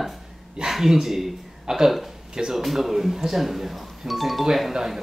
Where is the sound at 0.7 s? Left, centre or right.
Centre.